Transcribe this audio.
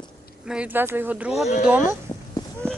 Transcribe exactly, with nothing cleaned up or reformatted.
Ми відвезли його друга додому.